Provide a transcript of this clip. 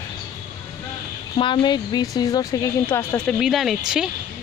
Mermaid beach resort থেকে কিন্তু আস্তে আস্তে বিদায় নিচ্ছি।